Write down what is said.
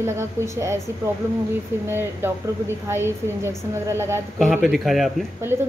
लगा कुछ ऐसी प्रॉब्लम हो गई, फिर मैं डॉक्टर को दिखाई, फिर इंजेक्शन वगैरह लगाया। तो कहाँ पे दिखाया आपने? पहले तो।